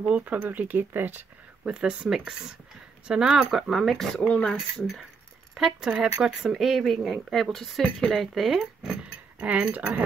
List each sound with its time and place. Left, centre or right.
0.0 s speech: centre
1.6 s speech: centre
3.5 s speech: centre
5.5 s speech: centre
9.4 s speech: centre